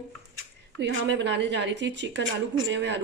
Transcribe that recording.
तो यहाँ मैं बनाने जा रही थी चिकन आलू, भुने हुए आलू।